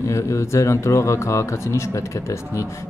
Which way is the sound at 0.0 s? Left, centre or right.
Left.